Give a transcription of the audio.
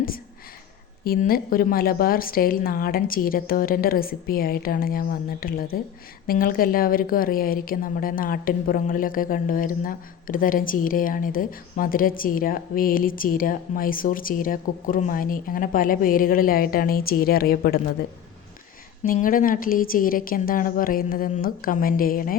ഇന്ന് ഒരു മലബാർ സ്റ്റൈൽ നാടൻ ചീരത്തോരന്റെ റെസിപ്പി ആയിട്ടാണ് ഞാൻ വന്നിട്ടുള്ളത്. നിങ്ങൾക്കെല്ലാവർക്കും അറിയായിരിക്കും, നമ്മുടെ നാട്ടിൻപുറങ്ങളിലൊക്കെ കണ്ടുവരുന്ന ഒരു തരം ചീരയാണിത്. മധുരച്ചീര, വേലിച്ചീര, മൈസൂർ ചീര, കുക്കുറുമാനി, അങ്ങനെ പല പേരുകളിലായിട്ടാണ് ഈ ചീര അറിയപ്പെടുന്നത്. നിങ്ങളുടെ നാട്ടിൽ ഈ ചീരയ്ക്ക് എന്താണ് പറയുന്നതെന്ന് കമൻറ്റ് ചെയ്യണേ.